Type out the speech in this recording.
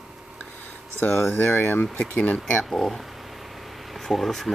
So there I am picking an apple for her from